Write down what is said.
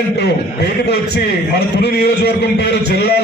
బయటకు వచ్చి మన తుని నియోజకవర్గం పేరు జిల్లా.